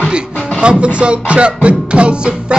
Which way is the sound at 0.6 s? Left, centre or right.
Right.